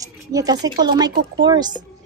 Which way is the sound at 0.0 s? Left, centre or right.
Centre.